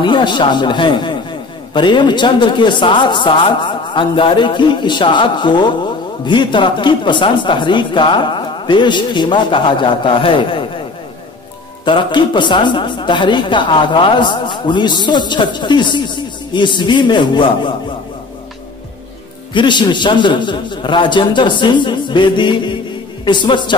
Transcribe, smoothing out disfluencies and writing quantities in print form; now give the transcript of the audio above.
शामिल हैं। प्रेमचंद्र के साथ साथ अंगारे की इशाअत को भी तरक्की पसंद तहरीक का पेश खीमा कहा जाता है। तरक्की पसंद तहरीक का आगाज 1936 ईस्वी में हुआ। कृष्ण चंद्र, राजेंद्र सिंह बेदी, इस्मत।